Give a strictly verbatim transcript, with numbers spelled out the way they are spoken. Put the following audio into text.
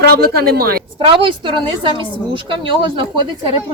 Равлика немає. З правої сторони замість вушка в нього знаходиться.